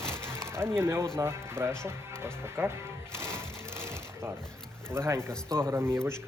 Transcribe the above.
А ні, не одна, брешу. Ось така. Так, легенька 100 грамівочка.